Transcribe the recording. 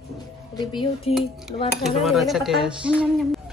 Review di luar sana. Di luar aja, guys.